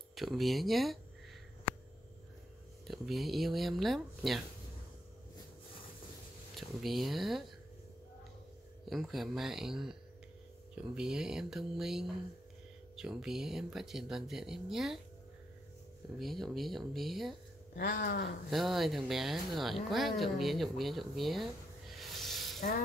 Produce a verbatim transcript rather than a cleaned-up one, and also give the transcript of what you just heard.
Trộm vía nhá. Trộm vía yêu em lắm nhỉ. Trộm vía em khỏe mạnh. Trộm vía em thông minh. Trộm vía em phát triển toàn diện em nhé. Trộm vía, trộm vía, trộm vía. Rồi thằng bé giỏi quá. Trộm vía, trộm vía, trộm vía.